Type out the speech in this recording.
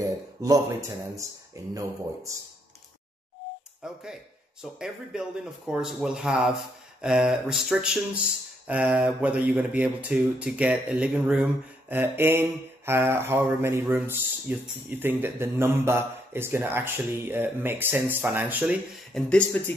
Get lovely tenants and no voids. Okay, so every building, of course, will have restrictions, whether you're going to be able to get a living room in, however many rooms you think that the number is going to actually make sense financially. In this particular